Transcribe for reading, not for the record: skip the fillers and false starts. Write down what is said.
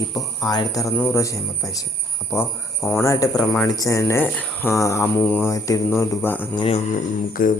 ഇപ്പോൾ 1600 രൂപ ക്ഷേമ പെൻഷൻ. അപ്പോൾ ഓണമായിട്ട് പ്രമാണിച്ച് തന്നെ 3200 രൂപ അങ്ങനെ ഒന്ന് നമുക്ക്.